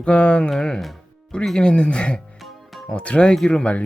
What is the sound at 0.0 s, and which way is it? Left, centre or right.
Speech, left.